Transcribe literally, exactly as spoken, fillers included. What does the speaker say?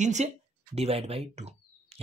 तिन सय divide by two.